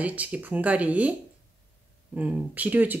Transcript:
가지치기 분갈이 비료주기.